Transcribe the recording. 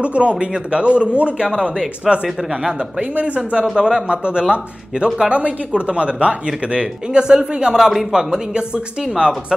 கொடுக்குறோம் அப்படிங்கிறதுக்காக ஒரு 3 கேமரா வந்து எக்ஸ்ட்ரா சேர்த்திருக்காங்க. அந்த பிரைமரி சென்சாரை தவிர மற்றதெல்லாம் ஏதோ கடமைக்கு கொடுத்த மாதிரி தான் இருக்குது. இங்க செல்ஃபி கேமரா அப்படின்னு பார்க்கும்போது இங்க 16 மெகா பிக்சல்.